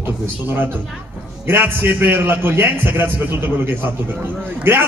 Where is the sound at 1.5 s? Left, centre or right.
Right.